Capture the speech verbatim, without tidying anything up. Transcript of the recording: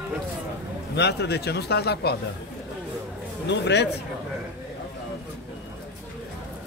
Dumneavoastră, de ce nu stați la coadă? Nu vreți?